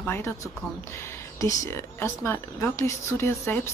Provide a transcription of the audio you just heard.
Weiterzukommen, dich erstmal wirklich zu dir selbst.